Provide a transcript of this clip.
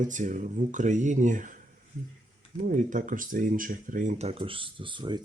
В Україні, ну і також це інших країн також стосується.